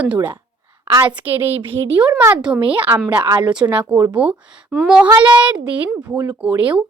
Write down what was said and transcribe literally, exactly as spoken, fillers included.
বন্ধুরা, আজকের এই ভিডিওর মাধ্যমে আমরা আলোচনা করব মহালয়ের দিন ভুল করেও।